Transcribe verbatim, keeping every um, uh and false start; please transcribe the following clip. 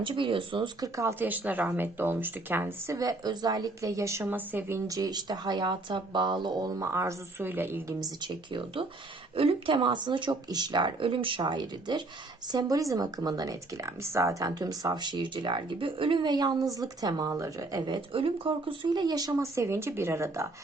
Biliyorsunuz kırk altı yaşında rahmetli olmuştu kendisi ve özellikle yaşama sevinci, işte hayata bağlı olma arzusuyla ilgimizi çekiyordu. Ölüm temasını çok işler, ölüm şairidir. Sembolizm akımından etkilenmiş zaten tüm saf şiirciler gibi. Ölüm ve yalnızlık temaları, evet, ölüm korkusuyla yaşama sevinci bir arada.